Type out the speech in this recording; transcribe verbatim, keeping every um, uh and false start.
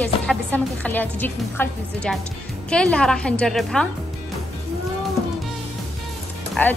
يسحب السمك يخليها تجيك من خلف الزجاج. كلها راح نجربها.